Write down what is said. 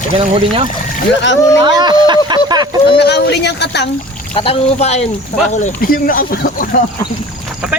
Tingnan ang huli niya. Ang nakahuli niya. Ang nakahuli niyang katang. Katang pain. Nakahuli. Yung nakapako. Patay.